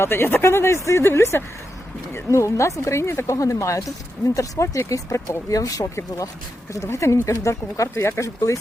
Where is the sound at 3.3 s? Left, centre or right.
Left.